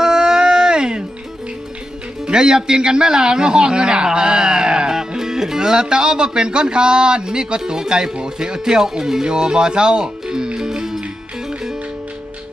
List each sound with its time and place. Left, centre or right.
0.0 s music: centre
2.2 s a man's voice: right